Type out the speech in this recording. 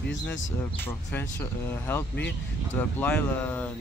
Business profession helped me to apply.